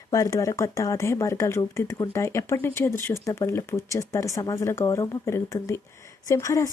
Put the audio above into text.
వారి ద్వారా కొత్త ఆదాయ మార్గాలు రూపుదిద్దుకుంటాయి. ఎప్పటి నుంచో ఎదురు చూస్తున్న పనులు పూర్తి చేస్తారు. సమాజంలో గౌరవం పెరుగుతుంది. సింహరాశి.